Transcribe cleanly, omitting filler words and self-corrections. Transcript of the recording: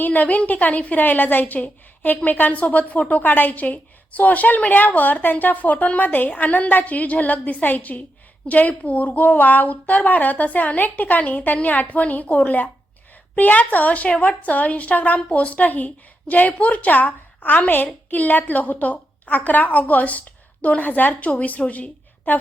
नवीन ठिकाणी फिरायला जायचे, एकमेकांसोबत फोटो काढायचे. सोशल मीडियावर त्यांच्या फोटोंमध्ये आनंदाची झलक दिसायची. जयपूर, गोवा, उत्तर भारत असे अनेक ठिकाणी त्यांनी आठवणी कोरल्या. प्रियाचं शेवटचं इंस्टाग्राम पोस्टही जयपूरच्या आमेर किल्ल्यातलं होतं, 11 ऑगस्ट 2024 रोजी. त्या.